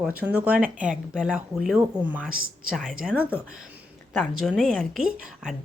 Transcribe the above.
পছন্দ করে না, একবেলা হলেও ও মাছ চায়, জানো তো, তার জন্যেই আর কি। আর।